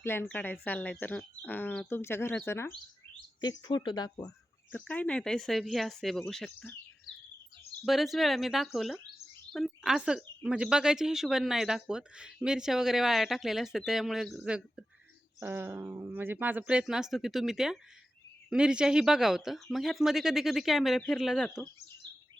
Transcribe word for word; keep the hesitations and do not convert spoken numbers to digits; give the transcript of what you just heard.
Plan काढायचा चाललाय तर अं, तुमच्या घराचा ना एक फोटो दाखवा. तर काय नाही ताई साहेब, हे असे बघू शकता. बरेच वेळा मी दाखवलं, पण असं म्हणजे बघायच्या हिशोबाने नाही दाखवत. मिरच्या वगैरे वाया टाकलेल्या असतात, त्यामुळे जग अं, म्हणजे माझा प्रयत्न असतो की तुम्ही त्या मिरच्याही बघावं. मग ह्यातमध्ये कधी कधी कॅमेरा फिरला जातो.